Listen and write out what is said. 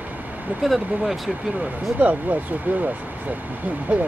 Ну, когда-то бывает все первый раз. Ну да, бывает все первый раз, кстати. Моя.